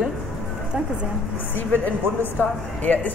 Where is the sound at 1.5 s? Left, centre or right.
Left.